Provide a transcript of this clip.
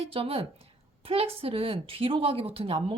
차이점은 플렉슬은 뒤로 가기 버튼이 안